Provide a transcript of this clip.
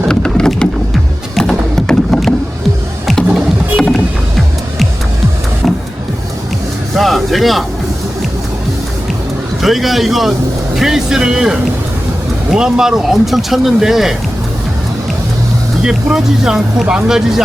자, 저희가 이거 케이스를 모함마로 엄청 쳤는데 이게 부러지지 않고 망가지지.